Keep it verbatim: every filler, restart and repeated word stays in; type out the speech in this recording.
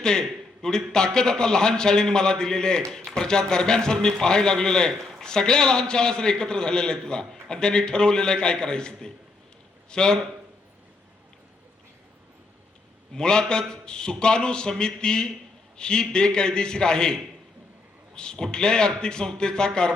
ते एवढी ताकद आता लहान शाळेने मला दिलेली आहे. प्रचार दरम्यान सर मी पाहायला लागलेलो आहे, सगळ्या लहान शाळा सर एकत्र झालेल्या आहेत तुला आणि त्यांनी ठरवलेलं आहे काय करायचं ते. सर, मुळातच सुकाणू समिती ही बेकायदेशीर आहे. कुठल्याही आर्थिक संस्थेचा कारभार.